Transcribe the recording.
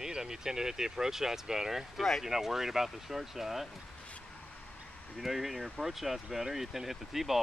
Need them, you tend to hit the approach shots better. Right. You're not worried about the short shot. If you know you're hitting your approach shots better, you tend to hit the tee ball.